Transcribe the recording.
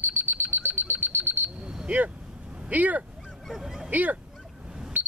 Here. Here. Here.